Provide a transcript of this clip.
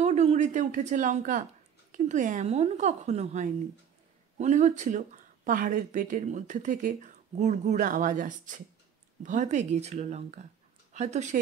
ডুংরিতে উঠেছে লঙ্কা, কিন্তু এমন কখনো হয়নি। মনে হচ্ছিল পাহাড়ের পেটের মধ্যে থেকে গুড়গুড় আওয়াজ আসছে। ভয় পেয়ে গিয়েছিল লঙ্কা। হয়তো সেই।